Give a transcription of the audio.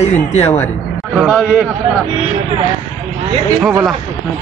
विनती है हमारी. प्रभाग 1. हो, बोला.